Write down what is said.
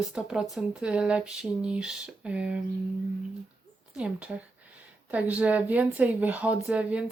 100% lepsi niż w Niemczech. Także więcej wychodzę, więcej.